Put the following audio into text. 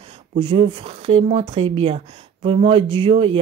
Bojouer vraiment très bien, vraiment duo.